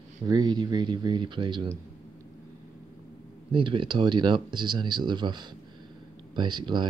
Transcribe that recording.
Really, really, really pleased with them. Need a bit of tidying up. This is only sort of the rough basic layout.